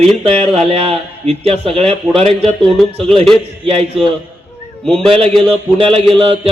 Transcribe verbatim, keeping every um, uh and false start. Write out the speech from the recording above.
Reel तयार झाल्या, इतक्या सगळ्या पुढाऱ्यांच्या तोंडून सगळं हेच यायचं. मुंबईला गेलं, पुण्याला गेलं. त्या.